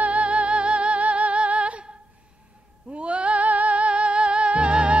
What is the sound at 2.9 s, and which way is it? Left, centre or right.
Music, right.